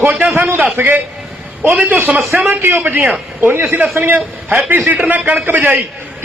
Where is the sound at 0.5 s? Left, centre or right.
Right.